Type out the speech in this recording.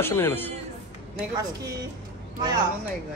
Acha, meninas? Acho que maior.